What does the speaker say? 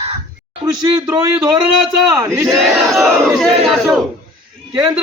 कृषी द्रोही धोरणाचा निषेध असो, निषेध असो. केंद्र.